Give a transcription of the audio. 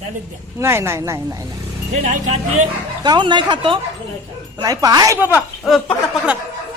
नाही नाही नाही नाही नाही. हे नाही खाते. काहून नाही खातो? नाही पाय बाबा, पकडा पकडा.